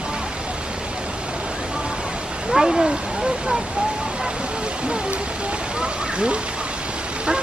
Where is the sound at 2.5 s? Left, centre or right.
Centre.